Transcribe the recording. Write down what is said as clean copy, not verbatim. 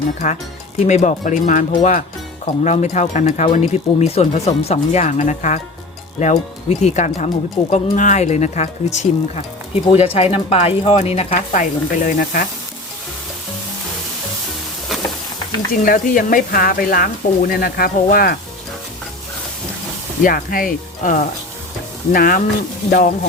นะคะ ที่ไม่บอกปริมาณเพราะว่าของเราไม่เท่ากันนะคะ วันนี้พี่ปูมีส่วนผสม2อย่างนะคะ แล้ววิธีการทำของพี่ปูก็ง่ายเลยนะคะ คือชิมค่ะ พี่ปูจะใช้น้ำปลายี่ห้อนี้นะคะ ใส่ลงไปเลยนะคะ จริงๆแล้วที่ยังไม่พาไปล้างปูเนี่ยนะคะ เพราะว่า อยากให้ น้ำดองของ